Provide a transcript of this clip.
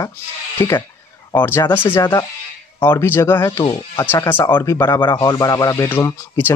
ठीक है। और ज़्यादा से ज़्यादा और भी जगह है तो अच्छा खासा और भी बड़ा बड़ा हॉल, बड़ा बड़ा बेडरूम, किचन।